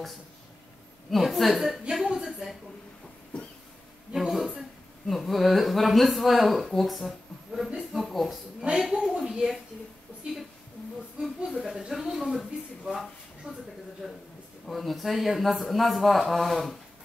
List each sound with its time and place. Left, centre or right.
1.1 s speech: centre
2.1 s a sound: centre
4.1 s a sound: centre
4.6 s a woman's voice: centre
11.1 s a woman's voice: centre
13.5 s speech: right
14.0 s speech: centre